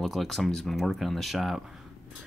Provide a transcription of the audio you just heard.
Look like somebody's been working on the shop.